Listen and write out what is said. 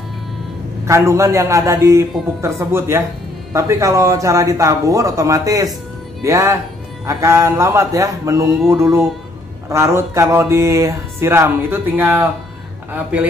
kandungan yang ada di pupuk tersebut ya. Tapi kalau cara ditabur otomatis dia akan lambat ya, menunggu dulu larut. Kalau disiram itu tinggal pilih.